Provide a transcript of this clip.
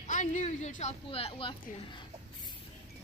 I knew you were going to try to pull that left one.